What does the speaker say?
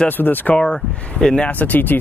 With this car in NASA TT.